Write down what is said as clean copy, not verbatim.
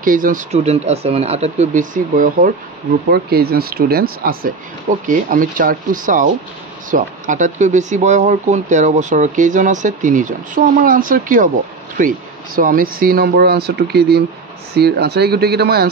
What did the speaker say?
কেইজন ষ্টুডেণ্ট আছে, মানে আটাইতকৈ বেছি বয়সৰ গ্ৰুপৰ কেইজন ষ্টুডেণ্টছ আছে। অ'কে, আমি চাৰ্টটো চাওঁ। চোৱা, আটাইতকৈ বেছি বয়সৰ কোন? 13 বছৰৰ কেইজন আছে? তিনিজন। চ' আমাৰ আনচাৰ কি হ'ব? 3। চ' আমি চি নম্বৰৰ আনচাৰটো কি দিম? চিৰ আনচাৰ, এই গোটেইকেইটা মই।